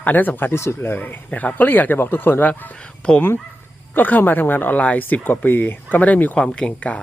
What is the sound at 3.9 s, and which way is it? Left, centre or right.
Speech, left.